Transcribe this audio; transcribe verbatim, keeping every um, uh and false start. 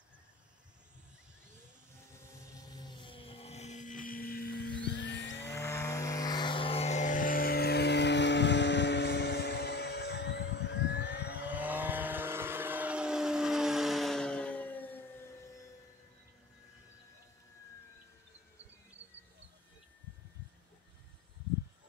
(no speech)